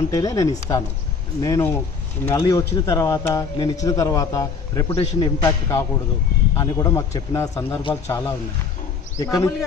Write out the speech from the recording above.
అంటేనే నేను ఇస్తాను. నేను మళ్ళీ వచ్చిన తర్వాత, నేను ఇచ్చిన తర్వాత రెప్యుటేషన్ ఇంపాక్ట్ కాకూడదు అని కూడా మాకు చెప్పిన సందర్భాలు చాలా ఉన్నాయి. ఎక్కడి నుంచి?